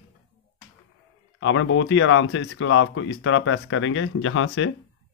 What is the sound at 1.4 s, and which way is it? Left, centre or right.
Speech, left.